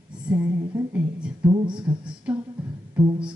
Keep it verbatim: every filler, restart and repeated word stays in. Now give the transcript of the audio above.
Seven, eight, ball scuff, stomp, ball.